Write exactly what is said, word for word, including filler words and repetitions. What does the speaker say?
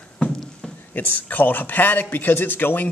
It's called hepatic because it's going